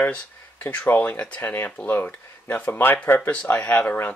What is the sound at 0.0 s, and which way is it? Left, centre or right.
Speech, left.